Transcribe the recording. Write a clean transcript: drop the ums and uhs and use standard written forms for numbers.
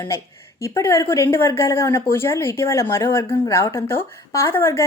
ఉన్నాయి. ఇప్పటి వరకు రెండు వర్గాలుగా ఉన్న పూజారులు ఇటీవల మరో వర్గం రావడంతో పాత వర్గాన్ని.